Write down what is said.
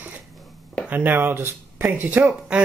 And now I'll just paint it up.